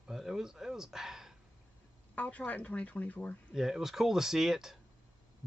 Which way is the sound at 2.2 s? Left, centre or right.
Left.